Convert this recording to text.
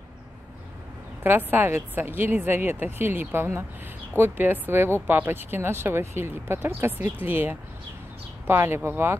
Красавица Елизавета Филипповна, копия своего папочки, нашего Филиппа, только светлее палевого.